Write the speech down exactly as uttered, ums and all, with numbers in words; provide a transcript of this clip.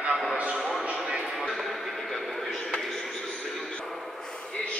Она была скорчена и негодуя, что Иисус исцелил. Есть.